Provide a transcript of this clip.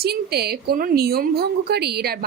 চিনতে কোনো নিয়ম ভঙ্গকারীর আর।